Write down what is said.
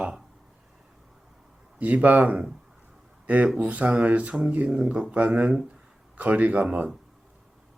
이방의 우상을 섬기는 것과는 거리가 먼.